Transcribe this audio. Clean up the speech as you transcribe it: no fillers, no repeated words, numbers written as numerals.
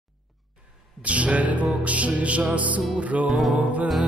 Drzewo krzyża surowe.